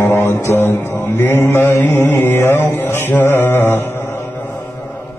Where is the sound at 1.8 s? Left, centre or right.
Left.